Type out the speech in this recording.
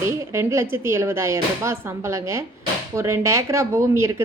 2,70,000 ரூபாய் சம்பளங்க. ஒரு 2 ஏக்கரா பூமி இருக்குது.